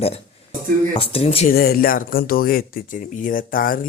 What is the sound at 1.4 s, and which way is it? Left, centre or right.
Speech, left.